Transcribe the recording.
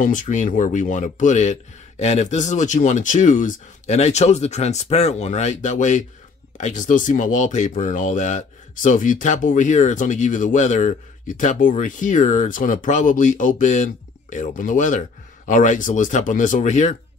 Home screen where we want to put it. And if this is what you want to choose, and I chose the transparent one, right? That way I can still see my wallpaper and all that. So if you tap over here, it's going to give you the weather. You tap over here, it's going to probably open the weather. All right, so let's tap on this over here.